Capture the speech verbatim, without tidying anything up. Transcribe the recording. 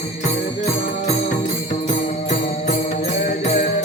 जय जय राम. जय जय.